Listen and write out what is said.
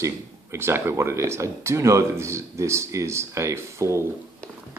See exactly what it is. I do know that this is a full